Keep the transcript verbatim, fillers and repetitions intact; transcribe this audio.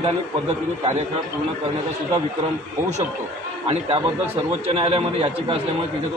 संवैधानिक पद्धतीने कार्यकाळ पूर्ण करण्याचा सुद्धा विक्रम होऊ शकतो आणि त्याबद्दल सर्वोच्च न्यायालयामध्ये याचिका असल्यामुळे तिथे तो.